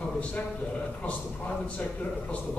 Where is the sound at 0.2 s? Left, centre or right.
Left.